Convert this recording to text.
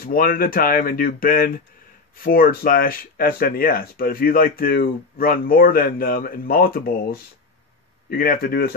One at a time and do bin forward slash SNES. But if you'd like to run more than them in multiples, you're going to have to do this.